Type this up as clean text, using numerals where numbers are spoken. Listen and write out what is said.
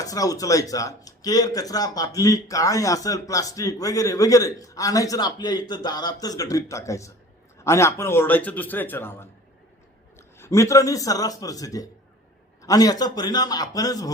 कचरा उचलायचा, केर कचरा, बाटली काय असेल, प्लास्टिक वगैरे वगैरे आणायचं आणि आपल्या इथं दारातच गटरीत टाकायचं आणि आपण ओरडायचं दुसऱ्याच्या नावाने. मित्रांनी, सर्रास परिस्थिती आहे आणि याचा परिणाम आपणच.